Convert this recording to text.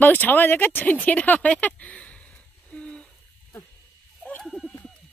Bầu sáu mà cái chuyện gì đâu.